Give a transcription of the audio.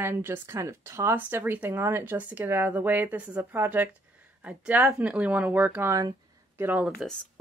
And just kind of tossed everything on it just to get it out of the way. This is a project I definitely want to work on, get all of this